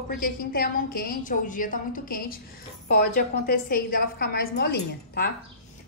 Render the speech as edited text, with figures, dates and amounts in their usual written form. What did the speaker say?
Porque quem tem a mão quente ou o dia tá muito quente, pode acontecer aí dela ficar mais molinha, tá?